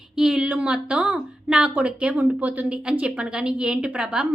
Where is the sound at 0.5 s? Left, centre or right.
Right.